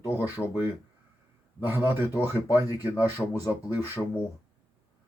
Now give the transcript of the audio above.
Того, щоб нагнати трохи паніки нашому заплившому.